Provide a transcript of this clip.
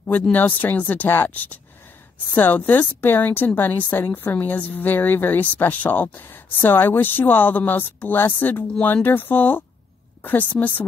With no strings attached. So this Berington Bunny sighting for me is very, very special. So I wish you all the most blessed, wonderful Christmas.